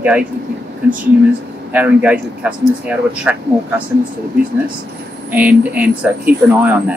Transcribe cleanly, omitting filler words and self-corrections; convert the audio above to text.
Engage with consumers, how to engage with customers, how to attract more customers to the business, and so keep an eye on that.